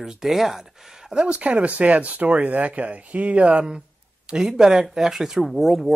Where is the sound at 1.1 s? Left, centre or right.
Right; by 5.9 s centre.